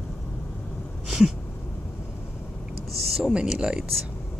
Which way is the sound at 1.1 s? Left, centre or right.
Centre.